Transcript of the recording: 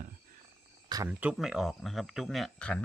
ขันจุ๊บไม่ออกนะครับ จุ๊บเนี่ยขัน